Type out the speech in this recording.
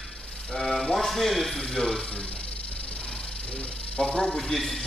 Можешь мельницу сделать с ним? Попробуй 10.